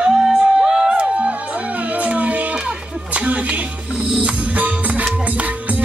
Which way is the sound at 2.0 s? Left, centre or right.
Right.